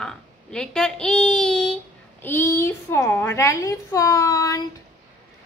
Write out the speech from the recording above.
Letter E. E for elephant.